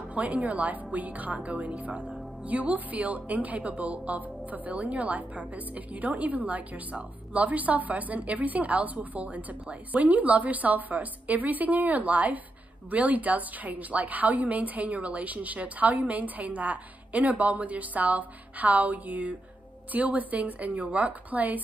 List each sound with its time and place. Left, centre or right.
0.1 s a woman's voice: right